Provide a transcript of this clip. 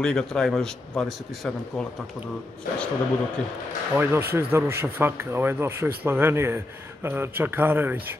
Liga traje, ima još 27 kola, tako da sve će to da bude okej. Ovaj došao iz Darušafaka, ovaj došao iz Slovenije, Čakarević.